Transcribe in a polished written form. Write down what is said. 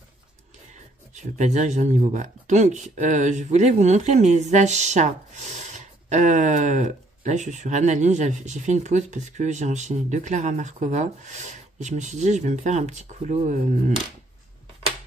Je veux pas dire que j'ai un niveau bas. Donc, je voulais vous montrer mes achats. Là, je suis sur Annaline. J'ai fait une pause parce que j'ai enchaîné deux Clara Markova. Et je me suis dit, je vais me faire un petit colo.